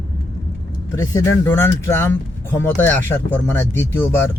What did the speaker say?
President Donald Trump ক্ষমতায় আসার পর, মানে দ্বিতীয়বার।